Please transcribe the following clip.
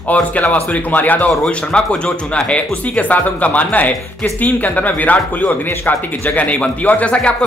और उसके अलावा सूर्य कुमार यादव और रोहित शर्मा को जो चुना है, उसी के साथ उनका मानना है कि इस टीम के अंदर में विराट कोहली और दिनेश कार्तिक की जगह नहीं बनती। और जैसा कि आपको